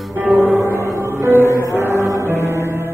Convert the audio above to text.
World without end.